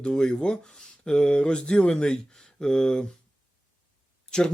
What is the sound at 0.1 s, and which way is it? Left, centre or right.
Speech, centre.